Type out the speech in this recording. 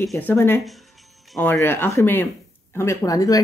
कैसा बना है। और आखिर में हमें कुरानी दुआ।